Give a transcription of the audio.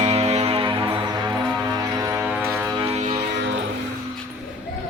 (no speech)